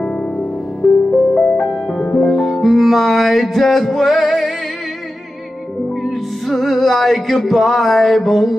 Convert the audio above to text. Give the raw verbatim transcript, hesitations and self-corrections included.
My death waits like a Bible.